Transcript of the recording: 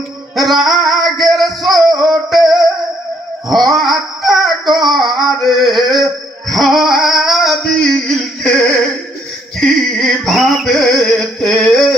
রাগের চোটে হত্যা করে হাবিলকে কিভাবে?